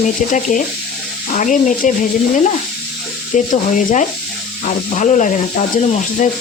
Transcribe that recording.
মেটেটাকে আগে মেটে ভেজে নিলে না তেতো হয়ে যায় আর ভালো লাগে না, তার জন্য মশলাটা।